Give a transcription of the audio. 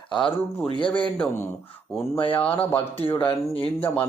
அருள் புரிய வேண்டும். உண்மையான பக்தியுடன் இந்த